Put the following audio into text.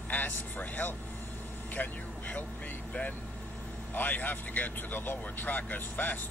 Ask for help. Can you help me, Ben? I have to get to the lower track as fast.